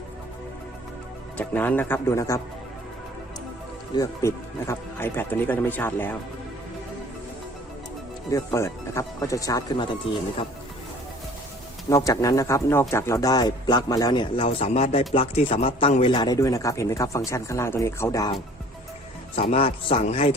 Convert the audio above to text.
จากนั้นนะครับดูนะครับ เลือกปิดนะครับ iPad ตัวนี้ก็จะไม่ชาร์จแล้ว เลือกเปิดนะครับ ก็จะชาร์จขึ้นมาทันทีเห็นไหมครับ นอกจากนั้นนะครับ นอกจากเราได้ปลั๊กมาแล้วเนี่ย เราสามารถได้ปลั๊กที่สามารถตั้งเวลาได้ด้วยนะครับ เห็นไหมครับ ฟังก์ชันข้างล่างตัวนี้เขาดาว สามารถสั่งให้